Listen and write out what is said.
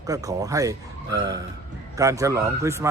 ก็ขอให้การฉลองคริสต์มาส